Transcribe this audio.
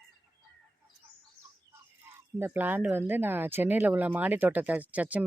இந்த பிளான்ட் வந்து நான் சென்னையில் உள்ள மாடி தோட்டத்தை சர்ச்சு.